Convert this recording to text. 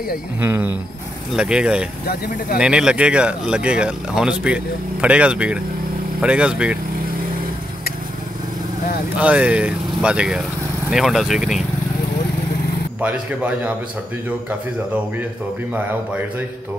लगेगा ये। नहीं नहीं, लगेगा लगेगा। हुन स्पीड फड़ेगा, स्पीड फड़ेगा, स्पीड। आए बच गया। नहीं, होंडा सिविक नहीं है। बारिश के बाद यहाँ पे सर्दी जो काफ़ी ज़्यादा हो गई है, तो अभी मैं आया हूँ बाहर से ही। तो।